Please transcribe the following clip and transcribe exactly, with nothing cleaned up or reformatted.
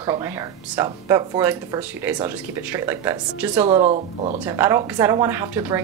Curl my hair. So, but for like the first few days, I'll just keep it straight like this. Just a little, a little tip. I don't, cause I don't want to have to bring